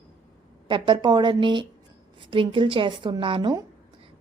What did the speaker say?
Pepper పౌడర్ని sprinkle చేస్తున్నాను.